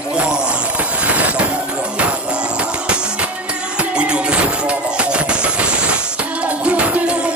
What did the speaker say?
One, and the homegirl Lala. We doing this one for all the homies.